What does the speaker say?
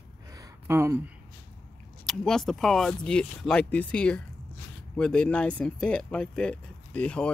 Once the pods get like this here, where they're nice and fat like that, they're hard.